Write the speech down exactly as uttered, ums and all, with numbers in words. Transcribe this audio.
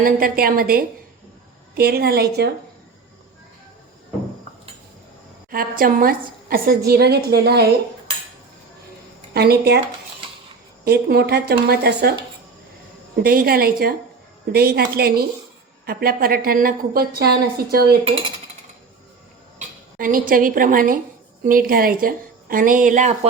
नंतर त्यामध्ये तेल घालायचं. हाफ चम्मच असं जिरं घेतलेलं आहे आणि त्यात एक मोठा चम्मच असं दही घालायचं. दही घातल्याने आपल्या पराठ्यांना खूपच छान अशी चव येते आणि चवीप्रमाणे मीठ घालायचं आणि याला आपण.